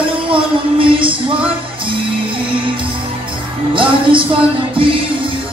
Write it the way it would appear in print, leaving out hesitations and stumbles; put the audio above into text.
I don't wanna miss one thing. I just wanna be with.